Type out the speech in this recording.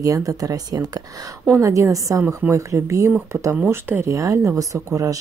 Легенда Тарасенко. Он один из самых моих любимых, потому что реально высокоурожайный.